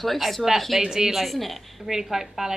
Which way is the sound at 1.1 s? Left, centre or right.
Centre.